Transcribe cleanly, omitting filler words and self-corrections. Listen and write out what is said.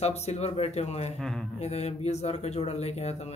सब सिल्वर बैठे हुए हैं। ये देखें 20,000 का जोड़ा लेके आया था मैं।